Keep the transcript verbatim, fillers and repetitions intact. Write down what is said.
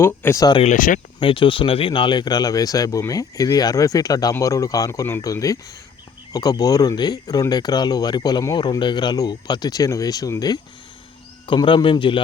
SR real estate. మీరు చూస్తున్నది నాలుగు ఎకరాల వ్యవసాయ భూమి. ఇది అరవై ఫీట్ల డాంబర్ రోడ్డు కానుకొని ఉంటుంది. ఒక బోర్ ఉంది. రెండు ఎకరాలు వరి పొలము, రెండు ఎకరాలు పత్తి చేను వేసి ఉంది. కొమరంభీం జిల్లా.